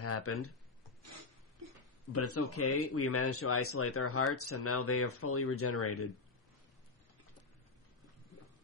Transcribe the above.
Happened. But it's okay, we managed to isolate their hearts, and now they are fully regenerated.